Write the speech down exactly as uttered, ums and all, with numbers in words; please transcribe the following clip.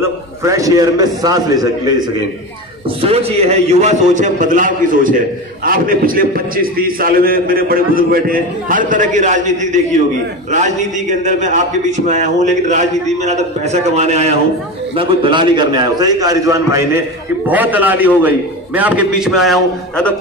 Fresh air में सांस ले सक ले सकें। सोच ये है, युवा सोच है, बदलाव की सोच है। आपने पिछले पच्चीस तीस सालों में, मेरे बड़े बुजुर्ग बैठे हैं, हर तरह की राजनीति देखी होगी। राजनीति के अंदर मैं आपके बीच में आया हूं, लेकिन राजनीति में ना तो पैसा कमाने आया हूं, ना कोई दलाली करने आया हूं। सही कहा रिजवान भाई ने कि बहुत दलाली हो गई। मैं आपके बीच में आया हूं, ना तो।